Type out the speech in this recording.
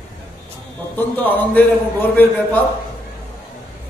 অত্যন্ত আনন্দের এবং গর্বের ব্যাপার।